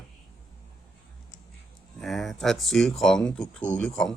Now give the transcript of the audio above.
นะถ้าซื้อของถูกๆหรือของ